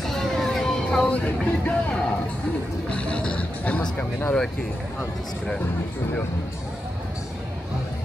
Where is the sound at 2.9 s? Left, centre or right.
Centre.